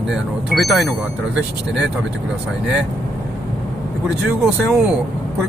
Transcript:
ね、食べたいのがあったらぜひ来てね、食べてくださいね。でこれ10号線を、これ